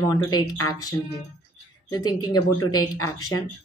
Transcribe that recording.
Want to take action here. They're thinking about to take action.